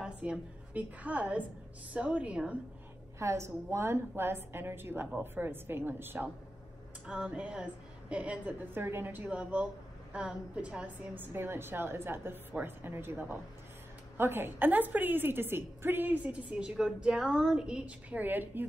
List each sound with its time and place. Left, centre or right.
0.2 s a woman's voice: right
3.2 s a woman's voice: right
7.2 s a woman's voice: centre
8.7 s a woman's voice: right; by 11.1 s centre
11.1 s a woman's voice: right